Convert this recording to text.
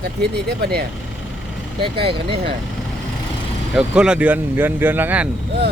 กฐินอีกได้ปะเนี่ย ใกล้ๆกันนี่ฮะ เดี๋ยวคนละเดือนเดือนละงาน เอ